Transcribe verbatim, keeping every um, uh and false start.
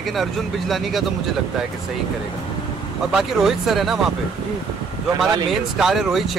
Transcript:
लेकिन अर्जुन बिजलानी का तो मुझे लगता है कि सही करेगा। और बाकी रोहित सर है ना वहाँ पे, जो हमारा मेन स्टार है रोहित।